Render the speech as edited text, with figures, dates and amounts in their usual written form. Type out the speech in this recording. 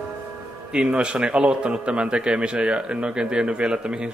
Innoissani aloittanut tämän tekemisen ja en oikein tiennyt vielä, että mihin.